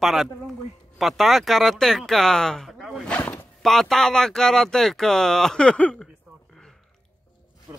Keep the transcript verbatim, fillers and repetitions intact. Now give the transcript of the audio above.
Para patada karateca. Patada karateca.